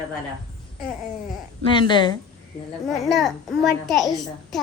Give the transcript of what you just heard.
വേണ്ടേ? മുട്ട.